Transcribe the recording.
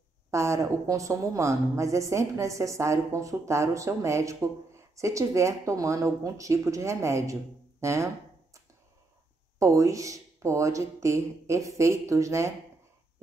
Para o consumo humano, mas é sempre necessário consultar o seu médico se estiver tomando algum tipo de remédio, né? Pois pode ter efeitos, né?